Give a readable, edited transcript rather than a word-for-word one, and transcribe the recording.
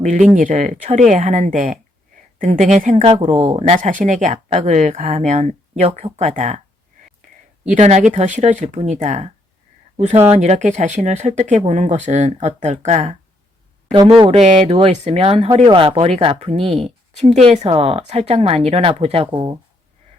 밀린 일을 처리해야 하는데 등등의 생각으로 나 자신에게 압박을 가하면 역효과다. 일어나기 더 싫어질 뿐이다. 우선 이렇게 자신을 설득해 보는 것은 어떨까? 너무 오래 누워있으면 허리와 머리가 아프니 침대에서 살짝만 일어나 보자고.